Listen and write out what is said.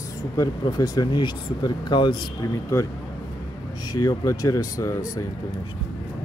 Super profesioniști, super calzi, primitori și e o plăcere să-i întâlnești.